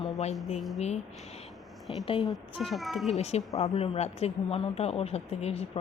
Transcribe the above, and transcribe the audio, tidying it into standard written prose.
Mobile দেখবে। এটাই হচ্ছে সবথেকে বেশি প্রবলেম, রাত্রে ঘুমানোটা ওর সবথেকে বেশি।